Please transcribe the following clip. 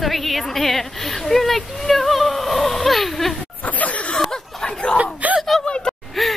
Sorry he isn't here. We were like, no! Oh my god! Oh my god!